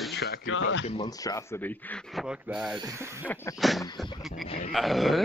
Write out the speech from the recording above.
Tracking fucking monstrosity. Fuck that.